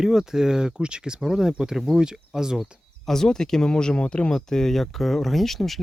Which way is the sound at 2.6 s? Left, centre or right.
Centre.